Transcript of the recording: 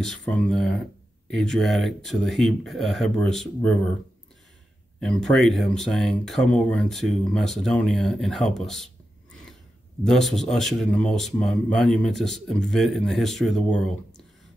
From the Adriatic to the Hebrus River, and prayed him, saying, "Come over into Macedonia and help us." Thus was ushered in the most monumentous event in the history of the world.